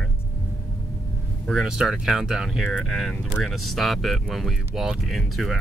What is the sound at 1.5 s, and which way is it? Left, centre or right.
Speech, centre.